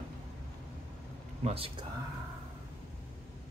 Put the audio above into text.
マジか。